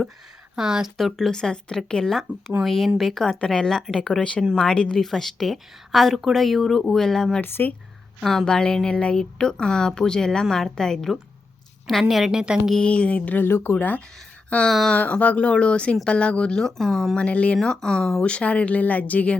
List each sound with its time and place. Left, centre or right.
0.5 s speech: centre
0.9 s a woman's voice: centre
3.4 s a woman's voice: centre
3.7 s speech: centre
3.9 s a woman's voice: centre
7.4 s speech: left
8.2 s a woman's voice: centre
12.3 s speech: centre
12.8 s speech: left
13.4 s speech: left
13.7 s a woman's voice: left; by 17.2 s centre
17.2 s speech: left
17.6 s speech: centre; by 19.4 s left